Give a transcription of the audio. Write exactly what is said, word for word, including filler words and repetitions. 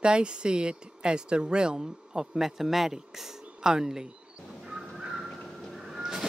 They see it as the realm of mathematics only.